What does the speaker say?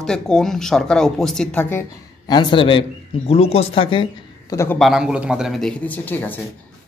কোন শর্করা উপস্থিত থাকে? অ্যান্সার হবে গ্লুকোজ থাকে। তো দেখো বানামগুলো তোমাদের আমি দেখিয়ে দিচ্ছি, ঠিক আছে।